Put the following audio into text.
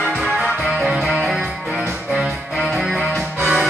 (no speech)